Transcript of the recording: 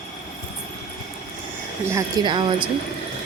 ঢাকির আওয়াজে।